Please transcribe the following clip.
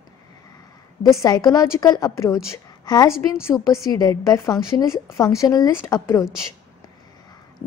The psychological approach has been superseded by functionalist approach.